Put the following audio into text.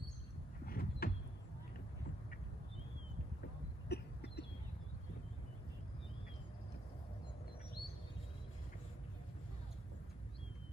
(no speech)